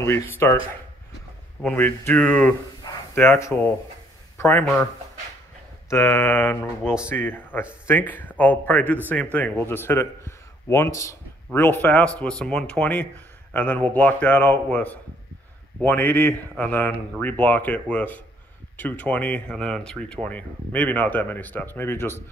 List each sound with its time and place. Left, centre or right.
0.0 s speech: centre
1.6 s speech: centre
5.9 s speech: centre
6.8 s speech: centre
7.1 s speech: centre